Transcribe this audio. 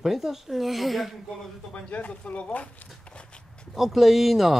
Pamiętasz? Nie. W jakim kolorze to będzie docelowo? Okleina.